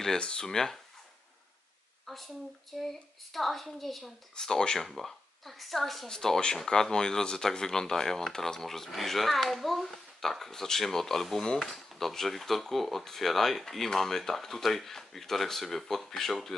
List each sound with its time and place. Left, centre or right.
0.2 s speech: centre
2.0 s speech: centre
4.4 s speech: centre